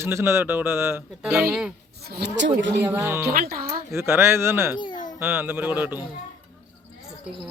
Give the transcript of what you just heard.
சின்ன சின்னதாக வெட்ட கூடாதா? வெட்டலாமே. ரொம்ப பொடி பொடியாவா? இது கரையாது தானே? ஆ, அந்த மாதிரி கூட வெட்டுங்க. வெட்டிங்க.